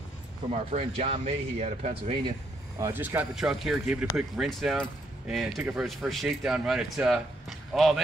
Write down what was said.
From our friend John Mahy out of Pennsylvania. Just got the truck here, gave it a quick rinse down, and took it for its first shakedown run. It's oh man.